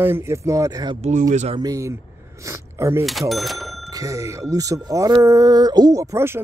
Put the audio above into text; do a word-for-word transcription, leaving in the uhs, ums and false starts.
If not, have blue as our main, our main color. Okay, Elusive Otter. Oh, Oppression.